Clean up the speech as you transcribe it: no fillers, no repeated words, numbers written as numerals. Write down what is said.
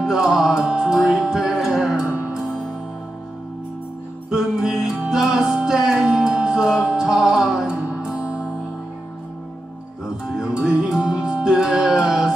Not repair. Beneath the stains of time, the feelings disappear.